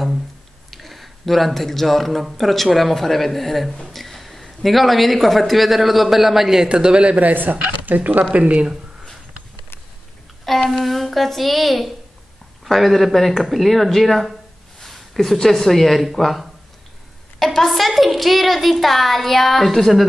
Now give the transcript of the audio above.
Durante il giorno, però ci volevamo fare vedere. Nicola, vieni qua, fatti vedere la tua bella maglietta, dove l'hai presa? E il tuo cappellino. Così. Fai vedere bene il cappellino, gira. Che è successo ieri qua? È passato il Giro d'Italia. E tu sei andato